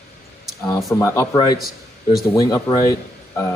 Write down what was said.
For my uprights, there's the wing upright.